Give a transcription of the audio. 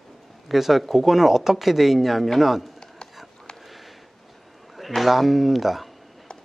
그래서 그거는 어떻게 돼 있냐면은 람다.